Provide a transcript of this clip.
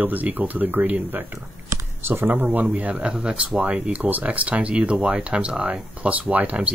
Is equal to the gradient vector. So for number 1, we have f of xy equals x times e to the y times I plus y times